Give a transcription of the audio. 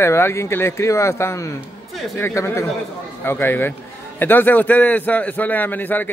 ¿Verdad? Alguien que le escriba están directamente con... Ok. Entonces ustedes suelen amenizar que